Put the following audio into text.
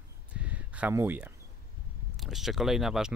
Hamuje. Jeszcze kolejna ważna